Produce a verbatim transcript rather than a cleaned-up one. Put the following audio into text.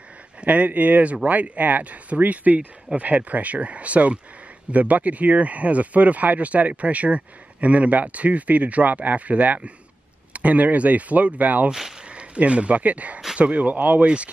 And it is right at three feet of head pressure. So the bucket here has a foot of hydrostatic pressure and then about two feet of drop after that. And there is a float valve in the bucket, so it will always